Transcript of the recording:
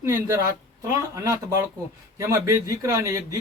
ની અંદર આ ત્રણ અનાથ બાળકો, જેમાં બે દીકરા અને એક દીકરી.